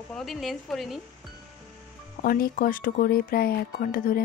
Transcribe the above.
কোনোদিন লেন্স পরিনি। অনেক কষ্ট করে প্রায় 1 ঘন্টা ধরে।